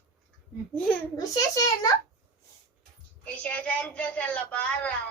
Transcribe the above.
ವಿಶೇಷ ಏನು? ವಿಶೇಷ ಎಂತ ಬಾರ.